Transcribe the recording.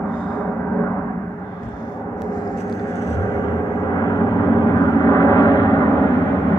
(no speech)